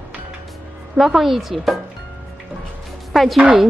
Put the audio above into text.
捞放一起，拌均匀。